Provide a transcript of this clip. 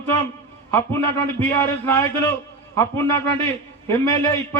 ప్రభుత్వం, అప్పున్నటువంటి బీఆర్ఎస్ నాయకులు, అప్పున్నటువంటి ఎమ్మెల్యే.